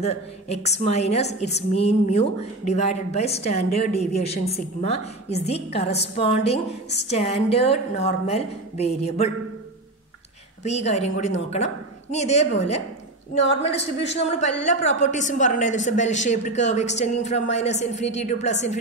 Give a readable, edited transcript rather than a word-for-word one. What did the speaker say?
X minus its mean mu divided by standard deviation sigma is the corresponding standard normal variable. അപ്പോൾ ഈ കാര്യം കൂടി നോക്കണം. ഇനി ഇതേപോലെ നോർമൽ ഡിസ്ട്രിബ്യൂഷൻ നമ്മൾ പല പ്രോപ്പർട്ടീസും പറഞ്ഞിട്ടുണ്ടായിരുന്നു. Bell shaped curve extending from minus infinity to plus infinity.